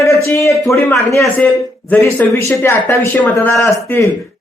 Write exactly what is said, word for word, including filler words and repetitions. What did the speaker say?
नगरची एक थोडी मागणी असेल, जरी सव्वीसशे ते अठ्ठावीसशे मतदार असतील.